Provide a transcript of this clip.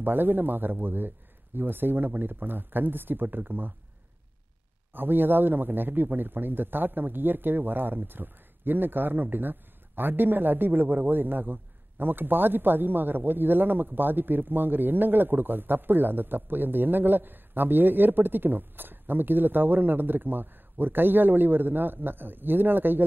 பலவீனமாகிற போது இவன் செய்வனை பண்ணியிருப்பானா, கண் திருஷ்டி பட்டிருக்குமா, அவன் ஏதாவது நமக்கு நெகட்டிவ் பண்ணியிருப்பானா, இந்த தாட் நமக்கு இயற்கையாகவே வர ஆரம்பிச்சிடும். என்ன காரணம் அப்படின்னா, அடி மேலே அடி விழுகிற போது என்னாகும், நமக்கு பாதிப்பு அதிகமாகிற போது இதெல்லாம் நமக்கு பாதிப்பு இருக்குமாங்கிற எண்ணங்களை கொடுக்கும். அது தப்பு இல்லை, அந்த தப்பு அந்த எண்ணங்களை நாம் ஏற்படுத்திக்கணும். நமக்கு இதில் தவறு நடந்திருக்குமா, ஒரு கைகால் வலி வருதுன்னா எதனால கைகால்